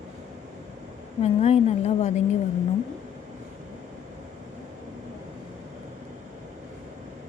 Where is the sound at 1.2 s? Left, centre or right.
Left.